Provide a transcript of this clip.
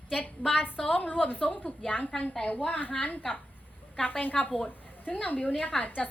7 บาท2รวมส่งทุกอย่างทั้งแต่ว่าอาหารกับกาแป้งข้าวโพดถึงนางบิวเนี่ยค่ะจะ